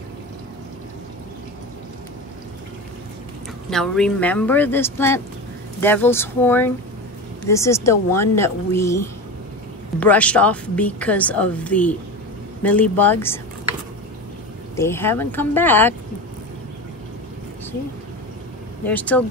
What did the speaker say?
Now remember this plant, Devil's Horn? This is the one that we brushed off because of the mealybugs. They haven't come back. See? They're still